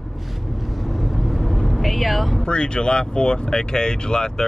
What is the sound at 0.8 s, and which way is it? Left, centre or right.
Vehicle, centre.